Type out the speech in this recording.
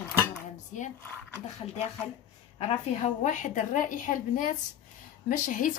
نعمرها مزيان، ندخل داخل، راه فيها واحد الرائحة البنات ما شهيت.